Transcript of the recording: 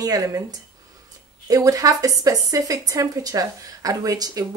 Element, it would have a specific temperature at which it